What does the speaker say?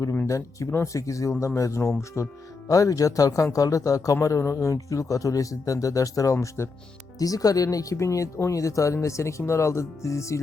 Bölümünden 2018 yılında mezun olmuştur. Ayrıca Tarkan Karlıdağ Kamera Oyunculuk Atölyesi'nden de dersler almıştır. Dizi kariyerine 2017 tarihinde Seni Kimler Aldı dizisiyle.